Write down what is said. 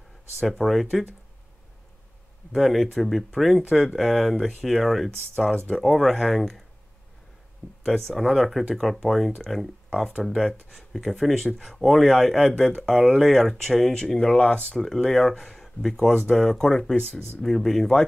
separated. Then it will be printed, and here it starts the overhang. That's another critical point, and after that we can finish it. Only I added a layer change in the last layer because the corner piece will be in white.